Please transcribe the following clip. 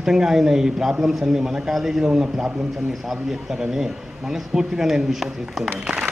ఖచ్చితంగా ఆయన ఈ ప్రాబ్లమ్స్ అన్నీ, మన కాలేజీలో ఉన్న ప్రాబ్లమ్స్ అన్నీ సాల్వ్ చేస్తారని మనస్ఫూర్తిగా నేను విశ్వసిస్తున్నాను.